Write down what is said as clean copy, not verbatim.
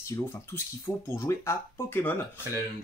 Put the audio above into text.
Stylos, enfin tout ce qu'il faut pour jouer à Pokémon. Après la